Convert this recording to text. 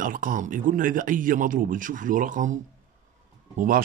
أرقام، قلنا إذا أي مضروب نشوف له رقم مباشرة.